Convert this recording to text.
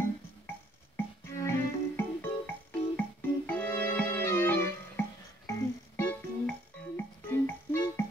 (no speech)